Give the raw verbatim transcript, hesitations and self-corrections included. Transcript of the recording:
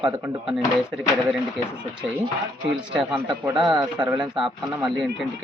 పదకొండు పన్నెండు అయ్యేసరికి ఇరవై రెండు కేసెస్ వచ్చాయి. ఫీల్డ్ స్టాఫ్ అంతా కూడా సర్వేలెన్స్ ఆపకుండా మళ్ళీ ఇంటింటికి.